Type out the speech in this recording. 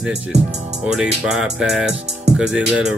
Snitches, or they bypass, cause they let a